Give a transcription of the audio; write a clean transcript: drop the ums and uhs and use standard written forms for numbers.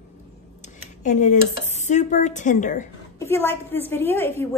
And it is super tender. If you liked this video, if you would,